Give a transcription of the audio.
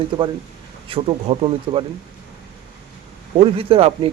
নিতে পারেন, ছোট ঘটও নিতে পারেন। ওর ভিতরে আপনি।